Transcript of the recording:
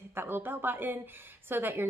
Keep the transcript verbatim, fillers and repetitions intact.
Hit that little bell button so that you're